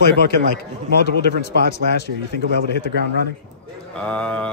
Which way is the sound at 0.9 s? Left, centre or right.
Left.